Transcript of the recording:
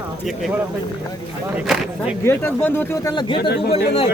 गेटच बंद होते हो, त्यांना गेटच उघडले नाही.